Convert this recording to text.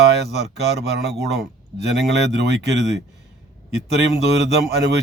സർക്കാർ ഭരണകൂടം ജനങ്ങളെ ദ്രോഹിക്കരുത്. ഇത്രയും ദുരിതം അനുഭവിച്ച.